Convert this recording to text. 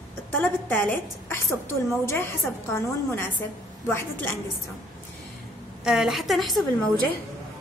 الطلب الثالث، احسب طول موجة حسب قانون مناسب بوحدة الأنجستروم. لحتى نحسب الموجة.